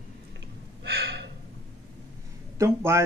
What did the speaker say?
Don't buy